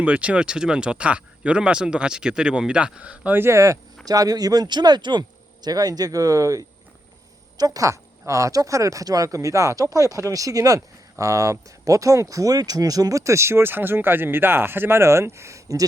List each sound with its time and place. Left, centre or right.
0.0 s speech: centre
3.3 s speech: right
4.0 s speech: right
5.6 s speech: right